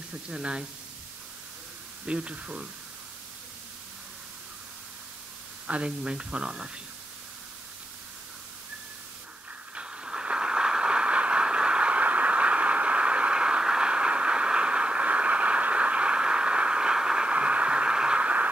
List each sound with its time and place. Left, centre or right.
0.3 s speech: centre
2.0 s speech: right
5.7 s speech: right
9.8 s a sound: centre